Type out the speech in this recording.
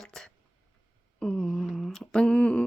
Bo